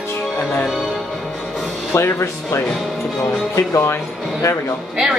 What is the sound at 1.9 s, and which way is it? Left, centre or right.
Speech, left.